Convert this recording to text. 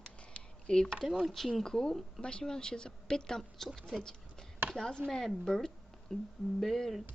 I w tym odcinku właśnie wam się zapytam, co chcecie. Plazmę Bird.